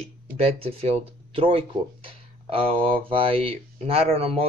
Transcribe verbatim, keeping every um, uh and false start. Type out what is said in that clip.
Battlefield trojku. Ovaj, naravno, molim.